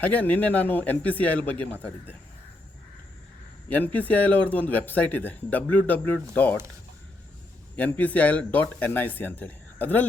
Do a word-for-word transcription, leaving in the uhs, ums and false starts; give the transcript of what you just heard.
ಹಾಗೆ ನಿನ್ನೆ ನಾನು N P C I L ಬಗ್ಗೆ ಮಾತಾಡಿದ್ದೆ. N P C I L ಅವ್ರದ್ದು ಒಂದು ವೆಬ್ಸೈಟ್ ಇದೆ, W W dot N P C I L dot N I C ಅಂತೇಳಿ. ಅದರಲ್ಲಿ.